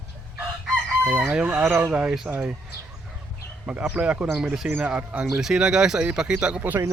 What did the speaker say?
Kaya ngayong araw guys ay mag-apply ako ng medisina at ang medisina guys ay ipakita ko po sa inyo.